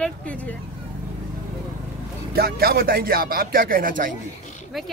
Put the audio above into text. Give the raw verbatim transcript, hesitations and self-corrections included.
कीजिए। क्या क्या बताएंगे आप आप क्या कहना चाहेंगे? मैं।